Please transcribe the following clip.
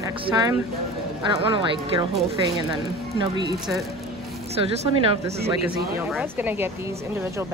Next time, I don't want to like get a whole thing and then nobody eats it. So just let me know if this is like a Ezekiel bread. I was gonna get these individual.